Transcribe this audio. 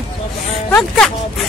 Magka.